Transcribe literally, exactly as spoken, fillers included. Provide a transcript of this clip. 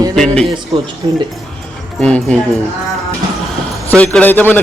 పిండి. చేసుకోవచ్చు పిండి. సో ఇక్కడైతే మన.